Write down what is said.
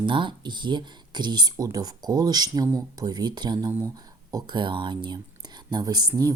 Вона є крізь у довколишньому повітряному океані. Навесні.